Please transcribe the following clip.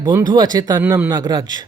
বন্ধু আছে, তার নাম নাগরাজ।